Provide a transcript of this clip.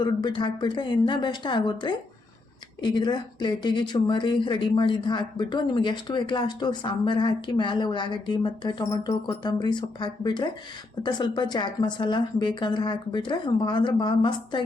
ರುಬ್ಬಿಟ್ಟು ಹಾಕಿಬಿಟ್ರೆ ಇನ್ನೂ ಬೆಸ್ಟ್ ಆಗುತ್ತೆ ರೀ. ಈಗಿದ್ರೆ ಪ್ಲೇಟಿಗೆ ಚುಮ್ಮರಿ ರೆಡಿ ಮಾಡಿದ್ದು ಹಾಕಿಬಿಟ್ಟು ನಿಮ್ಗೆ ಎಷ್ಟು ಬೇಕಲ್ಲ ಅಷ್ಟು ಸಾಂಬಾರು ಹಾಕಿ, ಮೇಲೆ ಉಳ್ಳಾಗಡ್ಡಿ ಮತ್ತು ಟೊಮೆಟೊ, ಕೊತ್ತಂಬರಿ ಸೊಪ್ಪು ಹಾಕಿಬಿಟ್ರೆ, ಮತ್ತು ಸ್ವಲ್ಪ ಚಾಟ್ ಮಸಾಲ ಬೇಕಂದ್ರೆ ಹಾಕಿಬಿಟ್ರೆ ಭಾಳ ಅಂದ್ರೆ ಭಾಳ ಮಸ್ತಾಗಿ.